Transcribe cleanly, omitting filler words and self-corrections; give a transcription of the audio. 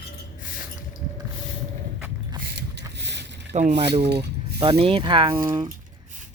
ต้องมาดู ตอนนี้ทาง